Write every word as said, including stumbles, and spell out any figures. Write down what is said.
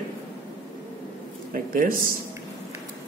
Like this.